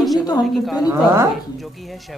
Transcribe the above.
ये तो हमने पहली बार देखी। जो कि है।